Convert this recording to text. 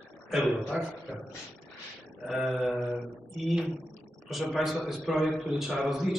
Euro, tak? Tak. I proszę Państwa, to jest projekt, który trzeba rozliczyć.